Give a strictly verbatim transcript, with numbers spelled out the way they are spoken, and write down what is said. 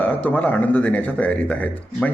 तुम्हाला आनंद देण्याच्या तयारीत आहेत.